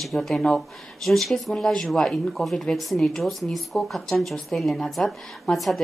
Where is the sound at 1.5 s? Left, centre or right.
Centre.